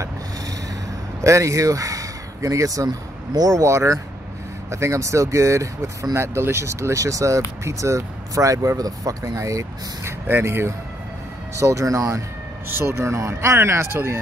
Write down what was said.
Anywho, gonna get some more water. I think I'm still good with from that delicious, delicious pizza fried whatever the fuck thing I ate. Anywho, soldiering on, soldiering on. Iron ass till the end.